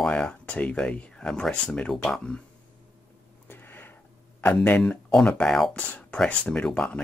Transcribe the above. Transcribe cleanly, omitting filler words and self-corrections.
FireTV and press the middle button. And then on about, press the middle button